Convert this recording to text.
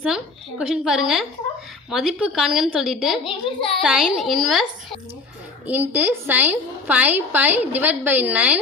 Question பாருங்க. மதிப்பு காண்கன்னு சொல்லிட்டு sine inverse into sine 5 pi divide by 9.